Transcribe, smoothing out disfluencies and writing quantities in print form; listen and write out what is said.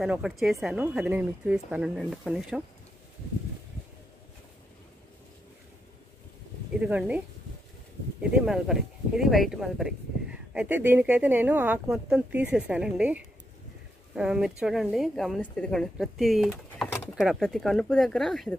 నేను ఒకటి చేశాను, అది నేను మీకు చూపిస్తానండి ఒక నిమిషం. ఇదిగోండి, ఇది మల్బరీ, ఇది వైట్ మల్బరీ. అయితే దీనికైతే నేను ఆకు మొత్తం తీసేసానండి. మీరు చూడండి, గమనిస్తే ఇదిగోండి, ఇక్కడ ప్రతి కనుపు దగ్గర ఇది.